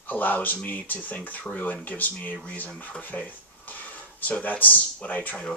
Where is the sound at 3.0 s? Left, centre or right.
Left.